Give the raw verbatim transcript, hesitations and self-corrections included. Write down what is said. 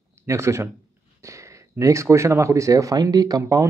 Next question. Next question আমাক সুধিছে, find the compound.